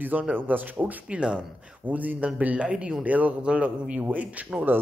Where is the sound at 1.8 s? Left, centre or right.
Right.